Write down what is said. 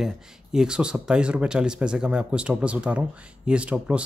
हैं। 127 रुपये 40 पैसे का मैं आपको स्टॉप लॉस बता रहा हूँ। ये स्टॉप लॉस।